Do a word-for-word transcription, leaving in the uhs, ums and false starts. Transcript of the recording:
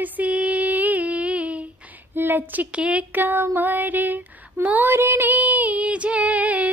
सी, लचके कमर मोरनी।